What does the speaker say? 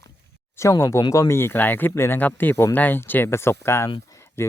ช่องของผมก็มีอีกหลายคลิปเลยนะครับ ที่ผมได้แชร์ประสบการณ์หรือ